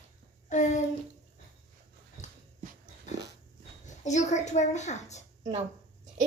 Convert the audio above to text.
Is your character wearing a hat? No.